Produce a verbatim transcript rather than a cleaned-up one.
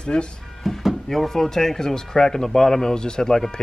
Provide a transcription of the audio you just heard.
This, the overflow tank, because it was cracked on the bottom, it was just had like a pit.